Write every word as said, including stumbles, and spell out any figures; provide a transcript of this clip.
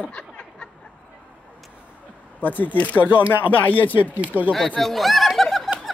પછી કિસ કરજો, અમે અમે આવીએ છીએ, કિસ કરજો પછી.